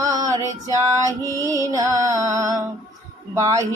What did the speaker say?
আর চাহি না। বাহির।